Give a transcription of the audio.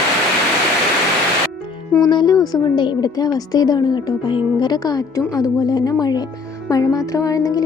3-4 ദിവസം കൊണ്ടേ ഇവിടുത്തെ അവസ്ഥ ഇതാണ് കേട്ടോ. ഭയങ്കര കാറ്റും അതുപോലെ തന്നെ മഴയും. മഴ മാത്രമായിരുന്നെങ്കിൽ.